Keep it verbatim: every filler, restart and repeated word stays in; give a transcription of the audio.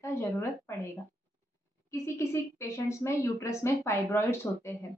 का ज़रूरत पड़ेगा। किसी किसी पेशेंट्स में यूट्रस में फाइब्रॉइड्स होते हैं।